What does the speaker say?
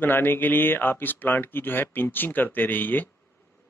बनाने के लिए आप इस प्लांट की जो है पिंचिंग करते रहिए।